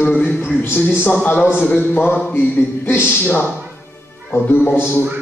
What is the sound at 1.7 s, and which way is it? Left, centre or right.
A man's voice, left.